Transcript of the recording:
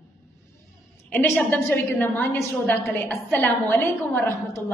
എന്റെ ശബ്ദം ശ്രവിക്കുന്ന മാന്യ ശ്രോതാക്കളെ, അസ്സലാമു അലൈക്കും വറഹ്മത്തുള്ളാഹി.